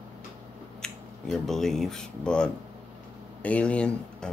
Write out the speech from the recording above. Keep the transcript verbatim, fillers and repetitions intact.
Your beliefs, but alien.